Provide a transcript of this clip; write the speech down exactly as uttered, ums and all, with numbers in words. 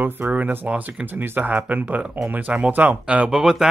Through and this lawsuit continues to happen, but only time will tell. Uh, but with that,